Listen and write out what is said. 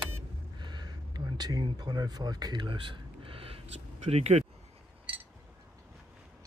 19.05 kilos. It's pretty good.